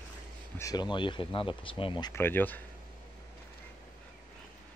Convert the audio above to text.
Но все равно ехать надо, посмотрим, может, пройдет.